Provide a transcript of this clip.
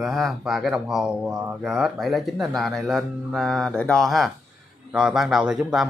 Ha và cái đồng hồ GS709N này lên để đo ha. Rồi ban đầu thì chúng ta.